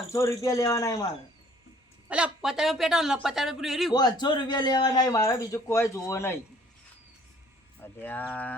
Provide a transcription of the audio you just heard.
500 રૂપિયા લેવાના છે મારે. એટલે 50 પેટ્રોલ ને 50 પેલું રહ્યું. 500 રૂપિયા લેવાના છે મારે, બીજું કોઈ જોવો નહીં. અલ્યા.